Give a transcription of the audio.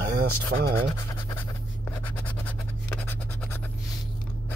Last five.